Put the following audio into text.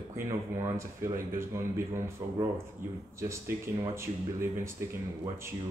Queen of Wands, I feel like there's going to be room for growth. You just stick in what you believe in, stick in what you